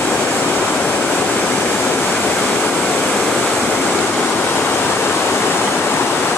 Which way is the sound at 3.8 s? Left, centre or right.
Left.